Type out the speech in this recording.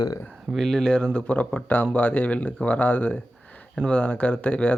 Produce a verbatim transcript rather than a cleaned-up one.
வில்லிலிருந்து புறப்பட்ட அம்பு அதே வில்லுக்கு வராது என்பதான கருத்தை வேத.